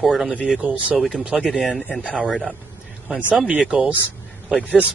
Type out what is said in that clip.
Port on the vehicle so we can plug it in and power it up. On some vehicles, like this